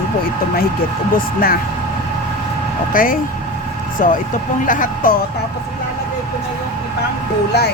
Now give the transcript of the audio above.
Po ito mahigit. Ubos na. Okay? So, ito pong lahat to. Tapos ilalagay ko na yung ibang gulay.